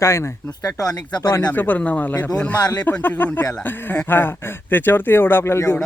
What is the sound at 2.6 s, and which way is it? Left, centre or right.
Speech, left.